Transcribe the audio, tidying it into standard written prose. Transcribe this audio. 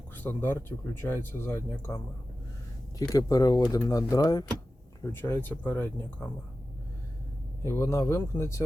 В стандарті включається задня камера. Тільки переводимо на драйв, включається передня камера. І вона вимкнеться.